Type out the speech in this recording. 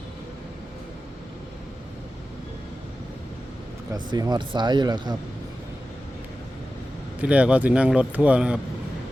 ก็สิฮอดสายอยู่แล้วครับ ที่แรกว่าสินั่งรถทัวร์นะครับ